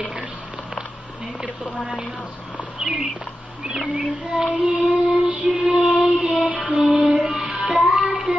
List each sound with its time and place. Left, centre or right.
3.9 s child singing: right
4.6 s music: right